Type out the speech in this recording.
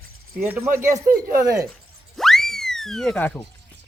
પેટમાં ગેસ થઈ ગયો છે. એ કાઠું.